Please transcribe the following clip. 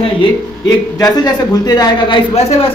है ये एक जैसे जैसे घुलते जाएगा गाइस वैसे वैसे।